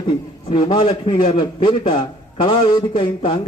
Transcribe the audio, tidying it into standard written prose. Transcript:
శ్రీ ఉమాలక్ష్మి గారి పేరిట కళావేదిక ఇంత.